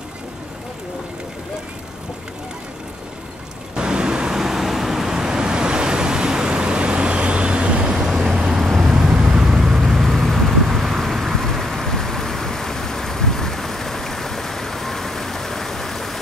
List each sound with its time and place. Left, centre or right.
3.7 s vehicle: centre
7.9 s vehicle: centre